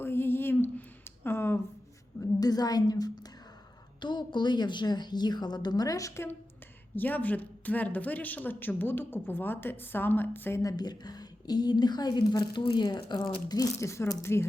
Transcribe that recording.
Її дизайнів, то коли я вже їхала до мережки, я вже твердо вирішила, що буду купувати саме цей набір. І нехай він вартує 242.